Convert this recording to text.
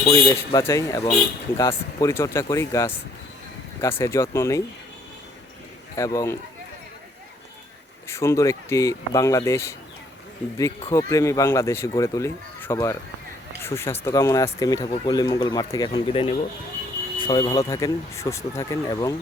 পরিবেশ বাঁচাই এবং গাছ পরিচর্যা করি, গাছের যত্ন নেই এবং সুন্দর একটি বাংলাদেশ, বৃক্ষপ্রেমী বাংলাদেশ গড়ে তুলি। সবার সুস্বাস্থ্য কামনা আজকে মিঠাপুর পল্লী মঙ্গল মাঠ থেকে এখন বিদায় নেব। সবাই ভালো থাকেন, সুস্থ থাকেন এবং।